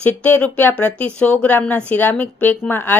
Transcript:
70 રૂપિયા પ્રતિ 100 ગ્રામના સિરામિક પેકમાં.